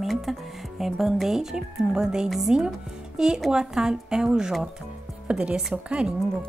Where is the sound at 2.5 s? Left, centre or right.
Centre; by 6.1 s right.